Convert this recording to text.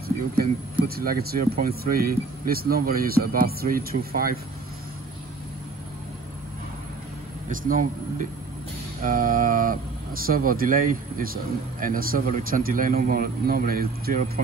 You can put it like 0.3. This normally is about 3 to 5. It's no servo delay is, and the servo return delay normally is 0.